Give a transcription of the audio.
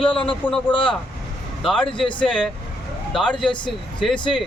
పిల్లలు అనకుండా కూడా దాడి చేసి.